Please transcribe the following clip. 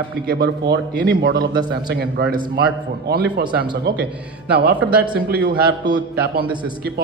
Applicable for any model of the Samsung Android smartphone, only for Samsung. Okay, now after that simply you have to tap on this skip.